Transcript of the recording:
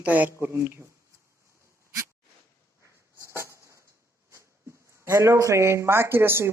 तयार करून घेऊ. हॅलो फ्रेंड, मा की रसोई.